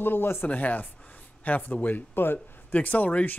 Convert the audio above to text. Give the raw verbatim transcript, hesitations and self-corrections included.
little less than a half, half of the weight, but the acceleration.